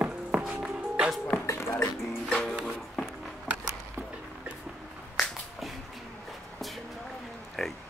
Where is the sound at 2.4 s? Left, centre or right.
Centre.